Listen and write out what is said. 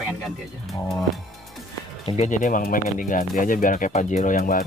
Pengen ganti aja. Oh. Dia jadi emang pengen diganti aja biar kayak Pajero yang baru.